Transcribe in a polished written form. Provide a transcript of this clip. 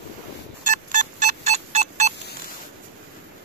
(no speech)